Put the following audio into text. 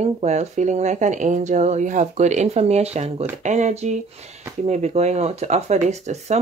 Well, feeling like an angel. You have good information, good energy. You may be going out to offer this to